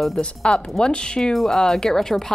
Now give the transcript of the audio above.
Load this up. Once you get RetroPie